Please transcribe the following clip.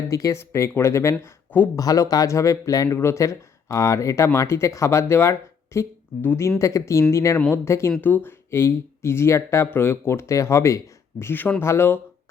দিকে স্প্রে করে দেবেন, খুব ভালো কাজ হবে প্ল্যান্ট গ্রোথের। আর এটা মাটিতে খাবার দেওয়ার ঠিক 2 দিন থেকে 3 দিনের মধ্যে কিন্তু এই পিজিআরটা প্রয়োগ করতে হবে। ভীষণ ভালো।